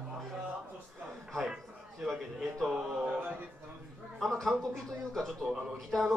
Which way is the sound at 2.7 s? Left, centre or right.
Centre.